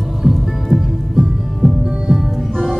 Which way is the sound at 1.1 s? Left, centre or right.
Right.